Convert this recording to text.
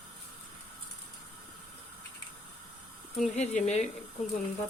Bunu her yemeğe kullanılabilir.